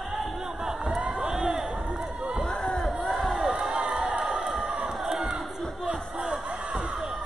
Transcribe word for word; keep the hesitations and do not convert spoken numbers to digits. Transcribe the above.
Fini en bas. Ouais. Ouais, ouais. Super, super.